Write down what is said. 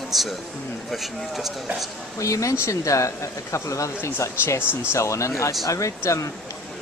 Answer the question you've just asked. Well, you mentioned a couple of other things like chess and so on, and Yes. I read.